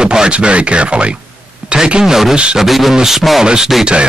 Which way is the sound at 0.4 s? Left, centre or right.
Right.